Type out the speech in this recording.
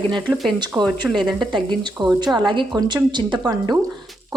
తగినట్లు పెంచుకోవచ్చు, లేదంటే తగ్గించుకోవచ్చు. అలాగే కొంచెం చింతపండు.